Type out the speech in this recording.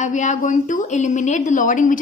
We are going to eliminate the loading which